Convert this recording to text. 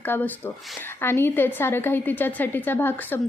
बसतो आणि ते सारं काही तिच्यासाठीचा भाग.